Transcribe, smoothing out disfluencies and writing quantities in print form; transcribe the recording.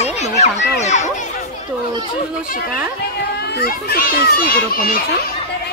너무 반가워했고, 또 준호 씨가 그 콘서트 수익으로 보내준.